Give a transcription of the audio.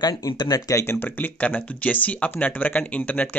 And internet के icon पर click करना है। तो जैसे ही आप network and internet के